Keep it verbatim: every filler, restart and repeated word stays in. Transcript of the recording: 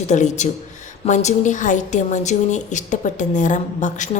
തെളിയിച്ചു. മഞ്ജുവിന്റെ ഹൈറ്റ്, മഞ്ജുവിന് ഇഷ്ടപ്പെട്ട നിറം, ഭക്ഷണം.